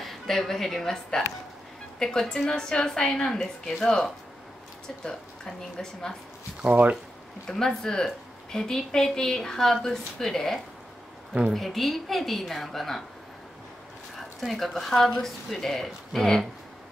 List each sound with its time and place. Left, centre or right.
0.0 s a woman's voice: centre
6.6 s speech: right
7.4 s a woman's voice: centre
14.1 s speech: centre